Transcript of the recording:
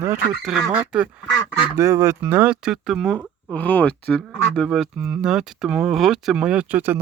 Почав тримати в 19-му році. В 19-му році моя тьотя.